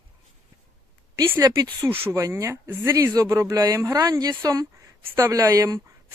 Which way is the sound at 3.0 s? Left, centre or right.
Right.